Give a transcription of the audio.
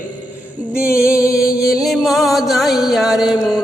দিল মজাইয়া রে।